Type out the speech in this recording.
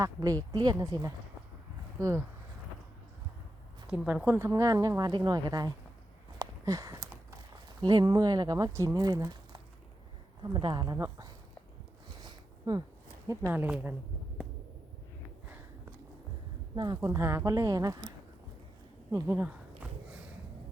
พักเบรกเรียนจังซี่นะ เออ กินปันคนทำงานยังว่าเด็กน้อยก็ได้ เล่นเมื่อยแล้วก็มากินนี่เลยนะ ธรรมดาแล้วเนาะ เฮ็ดนาเลกันนี่ หน้าคนหาก็เล่นะคะ นี่พี่น้อง